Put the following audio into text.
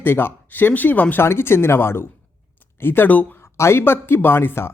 తెగ శంషీ వంశానికి చెందినవాడు. ఇతడు ఐబక్కి బానిస.